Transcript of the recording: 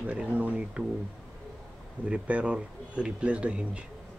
There is no need to repair or replace the hinge.